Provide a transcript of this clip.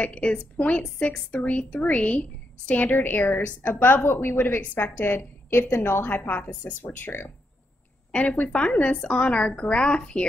Is 0.633 standard errors above what we would have expected if the null hypothesis were true. And if we find this on our graph here,